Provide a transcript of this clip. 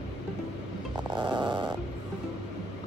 (no speech)